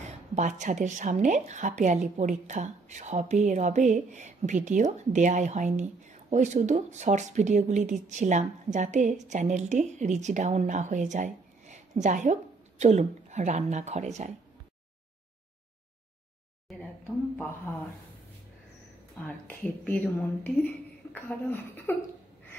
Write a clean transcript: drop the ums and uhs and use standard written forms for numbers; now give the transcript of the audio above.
বাচ্চাদের সামনে half yearly পরীক্ষা, সবে রবে ভিডিও দেওয়াই হয়নি, ওই শুধু শর্টস ভিডিওগুলি দিচ্ছিলাম যাতে চ্যানেলটি রিচ ডাউন না হয়ে যায়। যাই হোক, চলুন রান্নাঘরে যাই। একদম পাহাড়, আর খেপির মনটি খারাপ।